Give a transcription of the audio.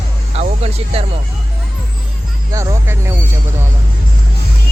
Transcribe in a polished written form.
આ 69મો રોકેટ ને એવું છે બધું આમાં.